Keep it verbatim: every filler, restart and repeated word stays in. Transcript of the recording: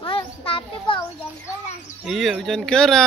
Tapi bawa hujan keras. Iya, hujan keras.